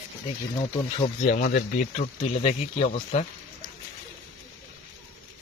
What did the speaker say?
দেখি নতুন সবজি আমাদের বিটরুট তুলে দেখি কি অবস্থা।